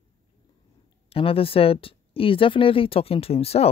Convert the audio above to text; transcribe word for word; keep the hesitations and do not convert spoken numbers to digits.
Another said, "He's definitely talking to himself."